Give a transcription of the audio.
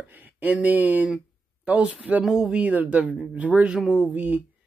And then the original movie.